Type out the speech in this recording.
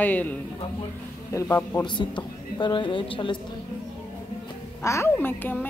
El vaporcito. Pero échale esto. ¡Au! Me quemé.